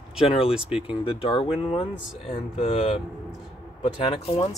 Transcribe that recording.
Generally speaking, the Darwin ones and the botanical ones.